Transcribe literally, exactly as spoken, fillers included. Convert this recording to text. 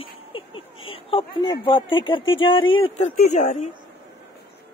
अपने बातें करती जा रही है, उतरती जा रही है।